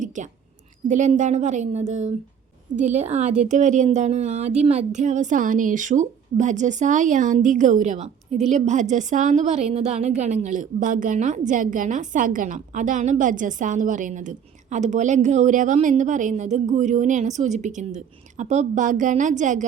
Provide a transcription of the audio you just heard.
ഇരിക്കാം. ഇതിലെന്താണ് പറയുന്നത്? ഇതിൽ ആദ്യത്തെ വരി എന്താണ്? ആദി മധ്യാവസാനേഷു ഭജസ യാന്തി ഗൗരവം. ഇതിൽ ഭജസ എന്ന് പറയുന്നതാണ് ഗണങ്ങൾ. ഭഗണ, ജഗണ, സഗണം, അതാണ് ഭജസ എന്ന് പറയുന്നത്. അതുപോലെ ഗൗരവം എന്ന് പറയുന്നത് ഗുരുവിനെയാണ് സൂചിപ്പിക്കുന്നത്. അപ്പോൾ ഭഗണ ജഗണ.